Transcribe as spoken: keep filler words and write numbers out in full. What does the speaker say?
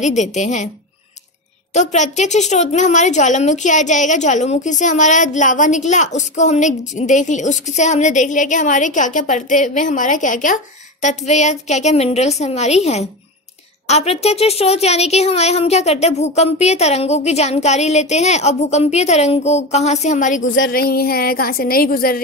देते हैं। तो प्रत्यक्ष स्रोत में हमारे ज्वालामुखी आ जाएगा, ज्वालामुखी से हमारा लावा निकला, उसको हमने देख उससे हमने देख लिया कि हमारे क्या क्या परतें में हमारा क्या क्या तत्व या क्या क्या मिनरल्स हमारी हैं। अप्रत्यक्ष स्रोत यानी कि हमारे हम क्या करते हैं, भूकंपीय तरंगों की जानकारी लेते हैं और भूकंपीय तरंगों कहाँ से हमारी गुजर रही हैं, कहाँ से नहीं गुजर रही।